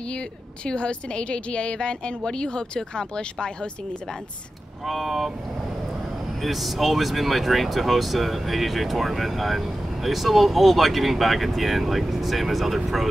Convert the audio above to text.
You to host an AJGA event, and what do you hope to accomplish by hosting these events? It's always been my dream to host a AJGA tournament, and it's all about giving back at the end, like same as other pros.